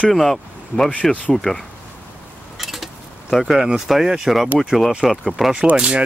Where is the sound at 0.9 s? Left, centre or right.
Left.